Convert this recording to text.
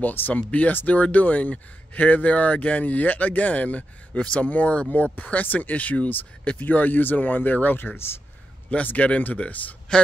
About some BS they were doing, here they are again, yet again, with some more pressing issues if you are using one of their routers. Let's get into this. Hey.